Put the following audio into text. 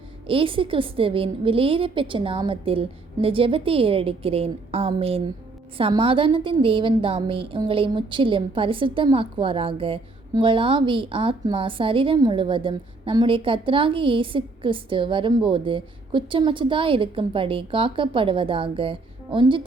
இயேசு கிறிஸ்துவின் விலையேற பெற்ற நாமத்தில் இந்த ஜெபத்தை ஏறெடுக்கிறேன். ஆமீன். சமாதானத்தின் தேவன் தாமே உங்களை முற்றிலும் பரிசுத்தமாக்குவாராக. உங்கள் ஆவி, ஆத்மா, சரீரம் முழுவதும் நம்முடைய கர்த்தராகிய இயேசு கிறிஸ்து வரும்போது குற்றமற்றதாயிருக்கும்படி காக்கப்படுவதாக. 1.